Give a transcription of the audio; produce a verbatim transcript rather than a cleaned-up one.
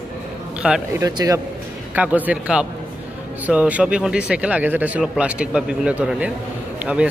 আর এটা হচ্ছে কাগজের কাপ। সো সবই এখন রিসাইকেল, আগে যেটা ছিল প্লাস্টিক বা বিভিন্ন ধরনের। আমি।